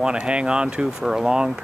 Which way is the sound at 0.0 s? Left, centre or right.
Centre.